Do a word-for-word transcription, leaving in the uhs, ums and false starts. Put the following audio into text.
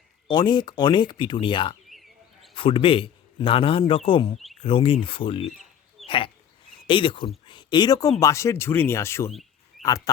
অনেক অনেক পিটুনিয়া, ফুটবে নানান রকম রঙিন ফুল। হ্যাঁ, এই দেখুন, এই রকম বাঁশের ঝুড়ি নিয়ে আসুন আর।